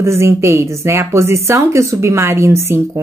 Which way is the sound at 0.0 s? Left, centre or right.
Right.